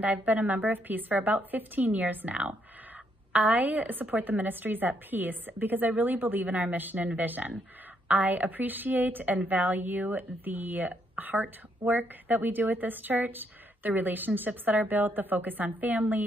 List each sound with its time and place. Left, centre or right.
0.0 s a woman's voice: right
3.3 s a woman's voice: right
6.4 s a woman's voice: right